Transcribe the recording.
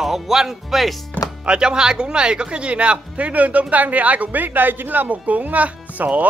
One Piece. Ở trong hai cuốn này có cái gì nào? Thiên đường tung tăng thì ai cũng biết đây chính là một cuốn sổ.